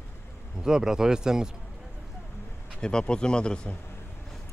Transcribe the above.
Dobra, to jestem chyba pod złym adresem.